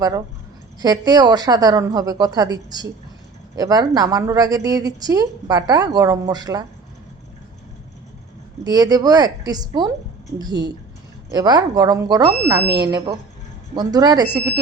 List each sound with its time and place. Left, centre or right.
0.8 s a woman's voice: centre
8.6 s a woman's voice: centre